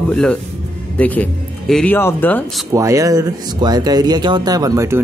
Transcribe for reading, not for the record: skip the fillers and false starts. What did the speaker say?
देखिए area of the square, square का area क्या होता है 1/2।